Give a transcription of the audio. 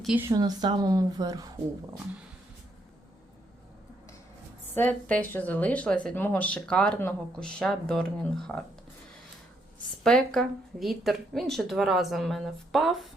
Ті, що на самому верху вам. Це те, що залишилось від мого шикарного куща Burning Heart. Спека, вітер. Він ще два рази в мене впав.